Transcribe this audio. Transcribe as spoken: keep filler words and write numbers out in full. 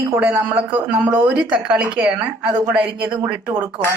കൂടെ നമ്മളൊക്കെ നമ്മൾ ഒരു തക്കാളിക്കയാണ് അതും കൂടെ അരിഞ്ഞതും കൂടി ഇട്ട് കൊടുക്കുവാണ്.